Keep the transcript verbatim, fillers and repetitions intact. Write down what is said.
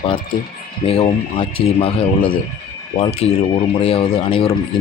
பார்த்து மிகவும் ஆச்சரியமாக உள்ளது. வாழ்க்கையில் ஒரு முறையாவது அனைவரும்.